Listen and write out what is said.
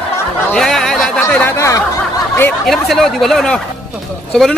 Yeah, lahat natin, lahat na. Eh, ilan pa sa loob? Di walo, no? So, walo.